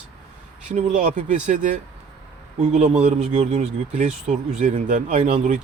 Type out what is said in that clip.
Şimdi burada APPS'de uygulamalarımız gördüğünüz gibi Play Store üzerinden aynı Android.